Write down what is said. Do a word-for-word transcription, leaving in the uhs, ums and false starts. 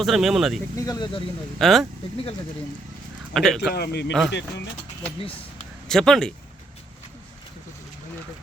అవసరం ఏమున్నది? టెక్నికల్గా జరిగింది అది. ఆ? టెక్నికల్గా జరిగింది. అంటే ఎట్లా మీ- మీ డ్యూటీ ఎట్లా ఉంది? ప్లీజ్. చెప్పండి.